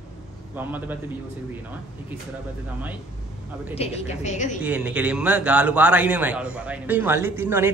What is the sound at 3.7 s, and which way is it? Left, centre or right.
Speech, centre.